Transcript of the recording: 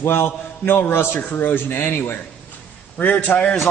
Well, no rust or corrosion anywhere. Rear tires